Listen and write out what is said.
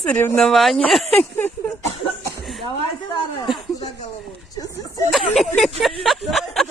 Соревнования. Давай, старая, куда головой?